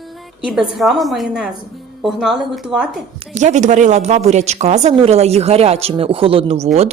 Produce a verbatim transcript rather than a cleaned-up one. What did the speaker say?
І без грама майонезу. Погнали готувати? Я відварила два бурячка, занурила їх гарячими у холодну воду.